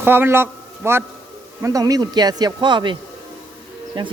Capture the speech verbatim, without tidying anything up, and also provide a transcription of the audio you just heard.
คอมันล็อกบอสมันต้องมีกุญแจเสียบข้อพี่